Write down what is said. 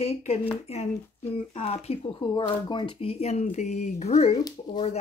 And people who are going to be in the group or